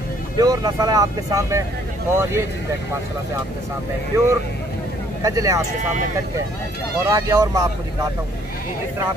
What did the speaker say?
Pure नस्ल है आपके सामने। और ये चीज़ है माशाल्लाह से आपके सामने प्योर कजले आपके सामने कजले। और आगे और मैं आपको दिखाता हूँ जिस तरह।